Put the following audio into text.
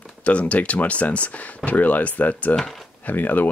Doesn't take too much sense to realize that having the other